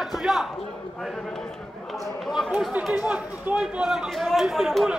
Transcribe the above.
Ću ja! A pušti ti most svojim borama, isti kurac!